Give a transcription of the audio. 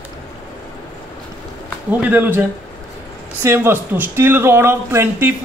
શું કીધેલું છે? સેમ વસ્તુ, steel rod of 20.